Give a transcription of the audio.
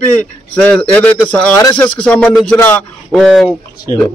ఏదైతే ఆర్ఎస్ఎస్ కు సంబంధించిన